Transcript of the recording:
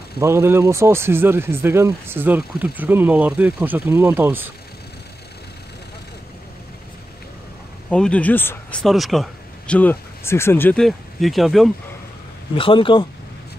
Дагы деле болсо сиздер издеген, сиздер күтүп жүргөн унааларды көрсөтүүнү улантабыз. Audi 100 старушка, жылы 87, 2 объем, механика.